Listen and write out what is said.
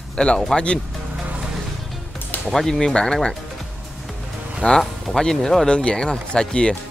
Đây là ổ khóa zin, ổ khóa zin nguyên bản đấy các bạn. Đó, ổ khóa zin thì rất là đơn giản thôi, xài chìa.